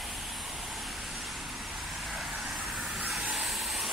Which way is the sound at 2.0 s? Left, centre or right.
Centre.